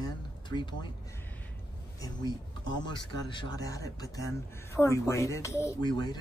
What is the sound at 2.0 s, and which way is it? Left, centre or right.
Speech, centre.